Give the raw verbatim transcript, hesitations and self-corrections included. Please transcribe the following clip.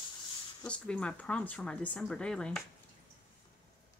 Those could be my prompts for my December daily.